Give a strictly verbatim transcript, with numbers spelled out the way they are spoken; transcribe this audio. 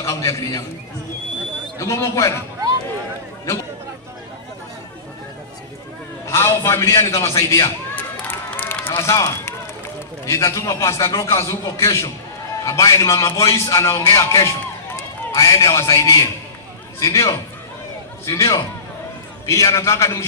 Kaunti ya Kirinyaga. Niguo mukwenda? Niguo hao familia nitawasaidia. Sawa sawa. Nitatuma Pastor Dorcas huko kesho, ambaye ni Mama Boys anaongea kesho, aende awasaidie, si ndio? Si ndio? Pia nataka ni.